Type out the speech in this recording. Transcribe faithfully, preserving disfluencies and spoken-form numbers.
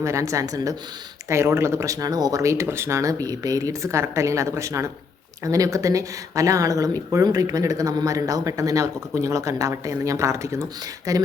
വരാൻ ചാൻസ് ഉണ്ട്. തൈറോയ്ഡ് ഉള്ളത് പ്രശ്നമാണ്, ഓവർ വെയ്റ്റ് പ്രശ്നമാണ്, പീരീഡ്സ് കറക്റ്റ് അല്ലെങ്കിൽ അത് പ്രശ്നമാണ്. അങ്ങനെയൊക്കെ തന്നെ പല ആളുകളും ഇപ്പോഴും ട്രീറ്റ്മെൻറ്റ് എടുക്കുന്ന അമ്മമാരുണ്ടാവും. പെട്ടെന്ന് തന്നെ അവർക്കൊക്കെ കുഞ്ഞുങ്ങളൊക്കെ ഉണ്ടാവട്ടെ എന്ന് ഞാൻ പ്രാർത്ഥിക്കുന്നു. കാര്യം.